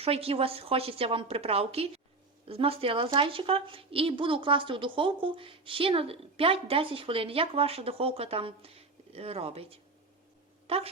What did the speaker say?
Що які у вас хочеться вам приправки. Змастила зайчика і буду класти в духовку ще на 5-10 хвилин, як ваша духовка там робить. Так.